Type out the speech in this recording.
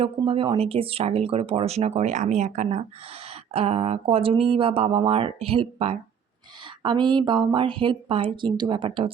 এরকমভাবে অনেকে স্ট্রাগল করে পড়াশোনা করে, আমি একা না। কজনই বা বাবা মার হেল্প পায়। আমি বাবা মার হেল্প পাই, কিন্তু ব্যাপারটা হচ্ছে।